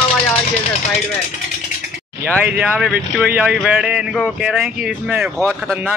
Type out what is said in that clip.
आवाज आ रही है साइड में। यहाँ पे बिट्टू भैया भी बैठे हैं, इनको कह रहे हैं कि इसमें बहुत खतरनाक।